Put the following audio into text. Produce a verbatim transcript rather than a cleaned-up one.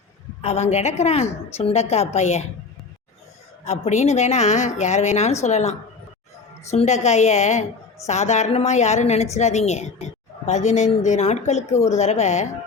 அவன் கிடக்கிறான் சுண்டக்காய் பைய அப்படின்னு வேணால் யார் வேணாலும் சொல்லலாம். சுண்டைக்காயை சாதாரணமாக யாரும் நினச்சிடாதீங்க. பதினைந்து நாட்களுக்கு ஒரு தடவை.